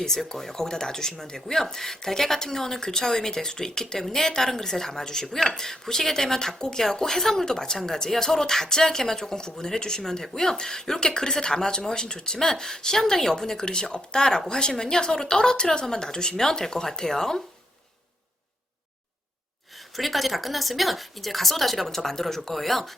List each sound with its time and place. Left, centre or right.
0.3 s a woman's voice: centre
20.0 s speech: centre